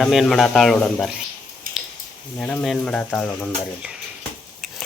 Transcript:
Madam ಏನು ಮಾಡತ್ತಾಳ ನೋಡೋಣ ಬರ್ರಿ. ಮೇಡಮ್ ಏನು ಮಾಡತ್ತಾಳ ನೋಡೋಣ ಬರ್ರಿ ಇಲ್ಲಿ.